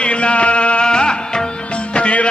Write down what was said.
तेरा.